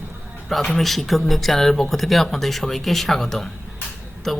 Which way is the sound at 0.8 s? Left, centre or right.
Centre.